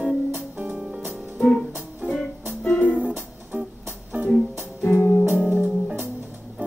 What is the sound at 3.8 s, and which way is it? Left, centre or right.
Music, right.